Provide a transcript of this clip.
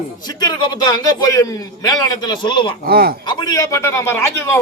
சித்திரகுப்தன் அங்க போய் மேலிடத்துல சொல்லுவான். அப்படியேப்பட்ட நம்ம ராஜகோப.